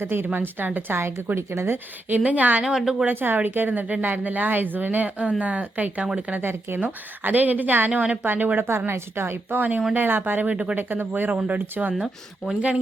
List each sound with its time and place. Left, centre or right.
0.0 s speech: right
0.3 s speech: right
1.4 s speech: right
1.7 s speech: right
2.6 s a woman's voice: centre
3.1 s speech: right
6.3 s speech: right
6.7 s speech: right
8.5 s speech: right
10.5 s speech: right
10.8 s speech: right